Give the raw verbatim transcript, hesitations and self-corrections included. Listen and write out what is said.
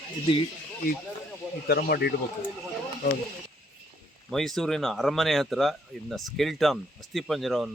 ಇದು ಈ- ಈ ಈ ಥರ ಮಾಡಿ ಇಡಬೇಕು. ಹೌದು. ಮೈಸೂರಿನ ಅರಮನೆ ಹತ್ರ ಇದನ್ನ ಸ್ಕೆಲ್ಟನ್, ಅಸ್ಥಿಪಂಜರವನ್ನು.